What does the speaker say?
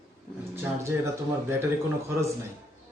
চার্জে এটা তোমার ব্যাটারি কোনো খরচ নাই।